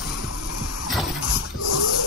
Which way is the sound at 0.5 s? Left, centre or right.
Left.